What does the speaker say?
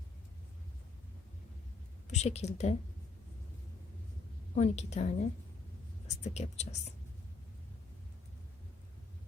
Bu şekilde 12 tane fıstık yapacağız.